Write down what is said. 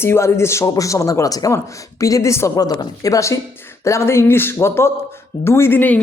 URU দিয়ে সকল প্রশ্ন সমাধান করা আছে, কেমন? PDF দিয়ে সলভ করার দরকার নেই। এবার আসি তাহলে আমাদের ইংলিশ গত 2 দিনে।